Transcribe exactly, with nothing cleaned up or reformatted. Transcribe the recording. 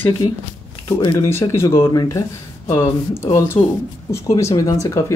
की तो इंडोनेशिया की जो गवर्नमेंट है ऑल्सो उसको भी संविधान से काफ़ी।